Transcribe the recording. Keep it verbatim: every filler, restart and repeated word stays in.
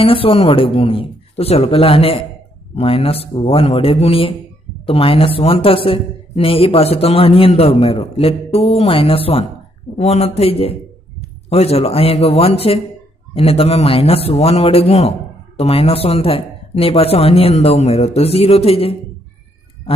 Minus one વડે ગુણીએ. તો ચલો, પહેલાં આને માઇનસ વન વડે ગુણીએ તો માઇનસ વન થશે ને એ પાછું તમે આની અંદર ઉમેરો એટલે two minus one one જ થઈ જાય. હવે ચલો, અહીંયા આગળ વન છે, એને તમે માઇનસ વન વડે ગુણો તો માઇનસ વન થાય ને એ પાછો આની અંદર ઉમેરો તો ઝીરો થઈ જાય.